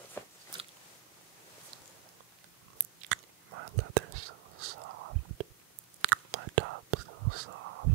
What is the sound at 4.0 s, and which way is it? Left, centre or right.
Whispering, right.